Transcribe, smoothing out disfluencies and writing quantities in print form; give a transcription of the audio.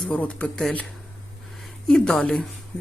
Зворот петель. І далі.